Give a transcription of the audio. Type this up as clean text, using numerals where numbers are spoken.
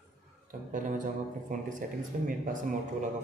तो पहले मैं जाऊँगा अपने फ़ोन के सेटिंग्स में। मेरे पास है मोटोरोला का।